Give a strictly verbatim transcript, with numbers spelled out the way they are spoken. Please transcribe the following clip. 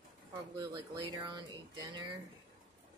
Probably like later on eat dinner.